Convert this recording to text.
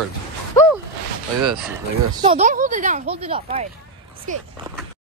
Woo. Like this, like this. No, don't hold it down. Hold it up. All right. Skate.